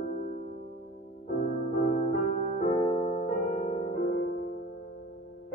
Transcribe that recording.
(no speech)